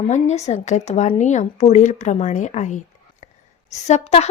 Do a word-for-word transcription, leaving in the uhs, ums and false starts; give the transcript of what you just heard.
सामान्य संकेत वा नियम पुढील प्रमाणे आहेत. सप्ताह.